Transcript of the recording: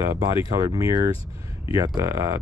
Body colored mirrors. You got the